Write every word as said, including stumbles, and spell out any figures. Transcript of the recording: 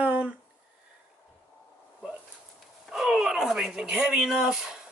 But, oh, I don't have anything heavy enough.